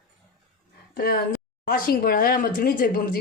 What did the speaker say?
அப்புறம் வந்து washing powder, அதாவது நம்ம துணி துவைப்போம்.